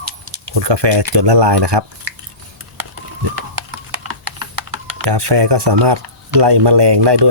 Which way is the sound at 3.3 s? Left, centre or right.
Right.